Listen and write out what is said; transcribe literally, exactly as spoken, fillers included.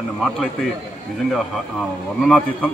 మాటలైతే నిజంగా వర్ణనాతీతం.